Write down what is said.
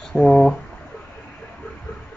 So.